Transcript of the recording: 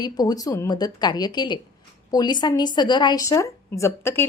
पोहोचून मदत कार्य केले. पोलिसांनी सदर आयशर जप्त केले.